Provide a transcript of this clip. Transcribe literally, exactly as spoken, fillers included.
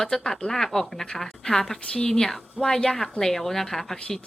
จะตัดรากออกนะคะ หาผักชีเนี่ยว่ายากแล้วนะคะ ผักชี